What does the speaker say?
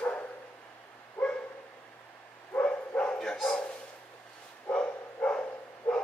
Yes.